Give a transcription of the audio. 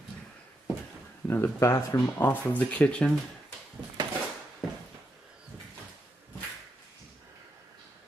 Another bathroom off of the kitchen.